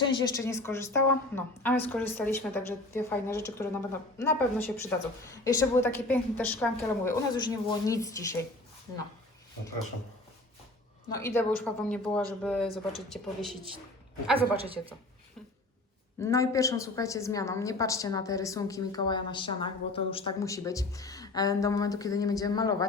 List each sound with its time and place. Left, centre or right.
0.0 s a woman's voice: centre
11.1 s speech: centre
14.3 s a woman's voice: centre
16.2 s a woman's voice: centre